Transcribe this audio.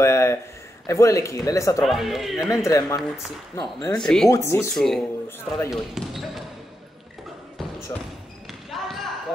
E vuole le kill, le sta trovando. Nel mentre Manuzzi, no, nel mentre Sì, Buzzi su Stradaioli. Cioè.